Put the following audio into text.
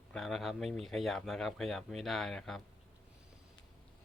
แล้วนะครับ ไม่มีขยับนะครับ ขยับไม่ได้นะครับ